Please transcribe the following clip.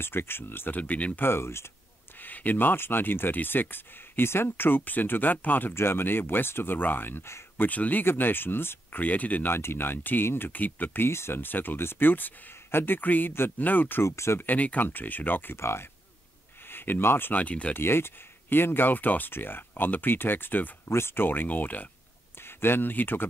Restrictions that had been imposed. In March 1936, he sent troops into that part of Germany west of the Rhine, which the League of Nations, created in 1919 to keep the peace and settle disputes, had decreed that no troops of any country should occupy. In March 1938, he engulfed Austria on the pretext of restoring order. Then he took a